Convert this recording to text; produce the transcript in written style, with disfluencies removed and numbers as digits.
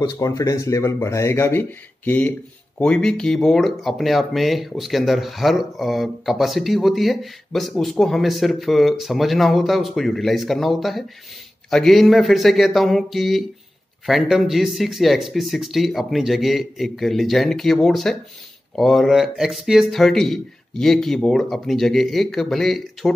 कुछ confidence level बढ़ाएगा भी कि कोई भी कीबोर्ड अपने आप में उसके अंदर हर कैपेसिटी होती है, बस उसको हमें सिर्फ समझना होता है, उसको यूटिलाइज करना होता है। अगेन मैं फिर से कहता हूँ कि फैंटम G6 या XP60 अपनी जगह एक लीजेंड कीबोर्ड्स है और XPS 30 ये कीबोर्ड अपनी जगह एक भले छोटा।